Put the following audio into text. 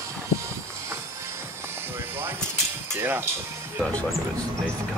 Yeah. So it's like if it needs to come.